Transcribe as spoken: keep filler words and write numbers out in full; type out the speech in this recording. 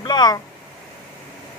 Bla.